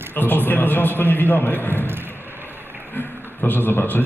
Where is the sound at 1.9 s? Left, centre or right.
Right.